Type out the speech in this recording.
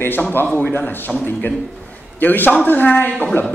Để sống thỏa vui đó là sống tin kính. Chữ sống thứ hai cũng là.